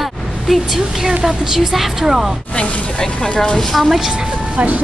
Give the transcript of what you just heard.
They do care about the Jews after all. Thank you. Come on, girlies. I just have a question.